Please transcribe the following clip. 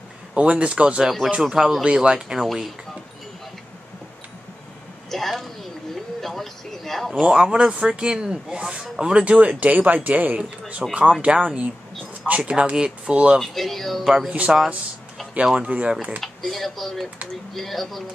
Well, when this goes up, which would probably be like in a week. Damn you, dude. I want to see it now. Well, I'm gonna do it day by day. So calm down, you chicken nugget full of barbecue sauce. Yeah, one video every day. You're gonna upload it. You're gonna upload.